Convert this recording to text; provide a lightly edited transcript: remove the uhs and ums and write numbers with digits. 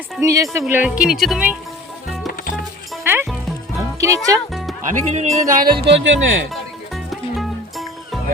নিজে এসে ভুলে গেছি। কি নিচ্ছ তুমি? হ্যাঁ, কি নিচ্ছ? আমি কিছু নিয়ে দাঁড়িয়ে আছি তোর জন্যে।